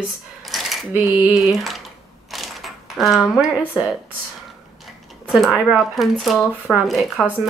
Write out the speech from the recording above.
The, where is it? It's an eyebrow pencil from It Cosmetics.